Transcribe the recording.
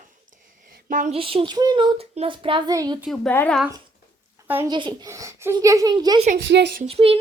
Mam 10 minut na sprawę youtubera. Mam 10, 10, 10, 10, 10 minut.